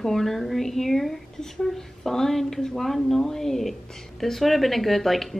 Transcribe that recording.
Corner right here, just for fun, because why not? This would have been a good like